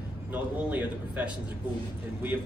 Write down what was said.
Not only are the professions that go and we have